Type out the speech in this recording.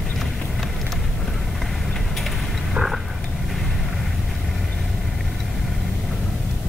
(no speech)